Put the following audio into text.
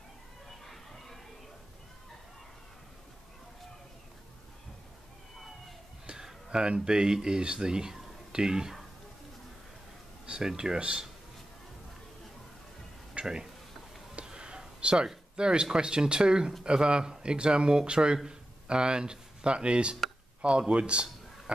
And B is the deciduous tree. So there is question 2 of our exam walkthrough, and that is hardwoods.